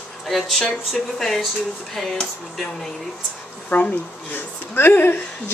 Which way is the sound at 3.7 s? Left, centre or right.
Left.